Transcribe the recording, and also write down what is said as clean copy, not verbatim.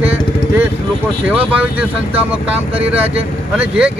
છે, જે લોકો સેવાભાવી સંસ્થામાં કામ કરી રહ્યા છે અને જે.